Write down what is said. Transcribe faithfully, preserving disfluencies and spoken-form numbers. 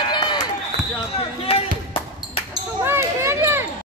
Good job, Canyon. That's the way, Canyon!